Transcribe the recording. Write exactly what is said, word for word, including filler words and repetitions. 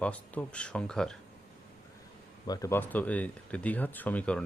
বাস্তব সংখ্যার বা একটা বাস্তব এই একটা দ্বিঘাত সমীকরণ।